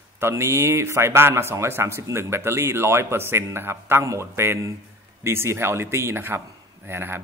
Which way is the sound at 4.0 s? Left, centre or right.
Right.